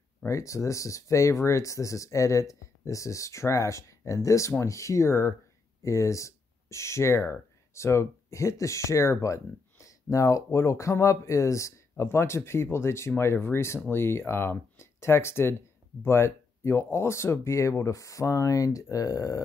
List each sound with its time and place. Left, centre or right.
0.3 s speech: left